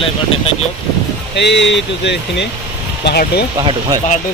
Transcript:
এবাৰ দেখাই দিয়ক, সেইটো যে এইখিনি পাহাৰটো। পাহাৰটো, হয়। পাহাৰটো।